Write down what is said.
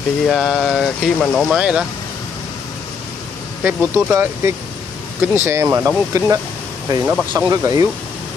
Thì khi mà nổ máy rồi đó, cái Bluetooth đó, cái kính xe mà đóng kính đó thì nó bắt sóng rất là yếu.